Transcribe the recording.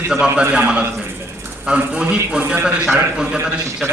जबाबदारी आम्हालाच घ्यावी लागेल, कारण तोही कोणत्या तरी शाळेत कोणत्या तरी शिक्षकांना.